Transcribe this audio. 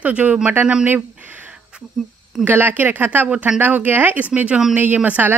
तो जो मटन हमने गला के रखा था वो ठंडा हो गया है। इसमें जो हमने ये मसाला